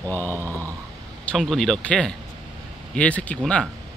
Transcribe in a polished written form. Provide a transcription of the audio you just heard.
와, 청군 이렇게 얘 새끼구나.